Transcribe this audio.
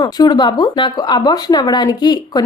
చూడు బాబు, నాకు అబార్షన్ అవ్వడానికి కొన్ని